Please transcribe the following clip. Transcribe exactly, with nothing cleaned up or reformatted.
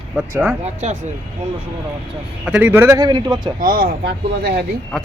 বাচ্চা। বাচ্চা আছে, পনেরো ষোলোটা বাচ্চা আছে। আচ্ছা, এটা কি ধরে দেখাবেন একটু বাচ্চা? হ্যাঁ হ্যাঁ, পাকগুলো দেখা দিই। আচ্ছা।